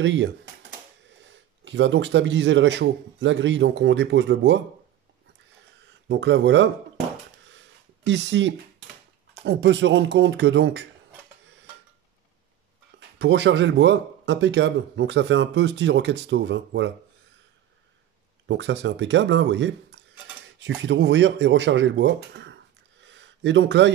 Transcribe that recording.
Grille qui va donc stabiliser le réchaud. La grille, donc on dépose le bois. Donc là, voilà. Ici, on peut se rendre compte que donc, pour recharger le bois, impeccable. Donc ça fait un peu style rocket stove, hein, voilà. Donc ça, c'est impeccable, hein, vous voyez. Il suffit de rouvrir et recharger le bois. Et donc là, il